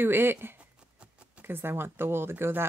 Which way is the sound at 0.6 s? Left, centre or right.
Centre.